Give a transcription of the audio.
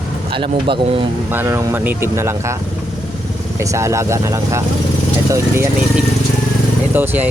Alam mo ba kung ano ng native na langka? Kaysa alaga na langka. Ito, hindi yan native. Ito siya.